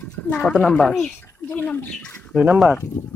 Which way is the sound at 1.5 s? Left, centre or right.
Left.